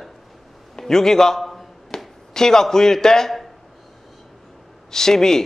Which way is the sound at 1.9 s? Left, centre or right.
Centre.